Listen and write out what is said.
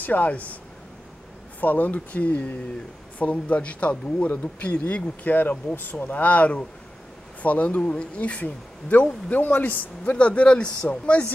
Sociais, falando da ditadura, do perigo que era Bolsonaro, falando, enfim, deu uma verdadeira lição. Mas